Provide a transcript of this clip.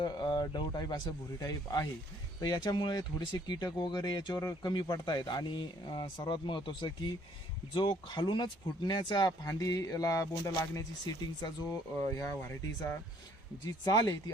Dove type असं भुरी type आहे. तर याच्यामुळे थोडेसे कीटक वगैरे याच्यावर कमी पडतायत. आणि सर्वात महत्त्वाचं की जो खालूनच फुटण्याचा, फांदीला बोंड लागण्याची सेटिंगचा जो ह्या व्हरायटीचा जी चाल आहे ती.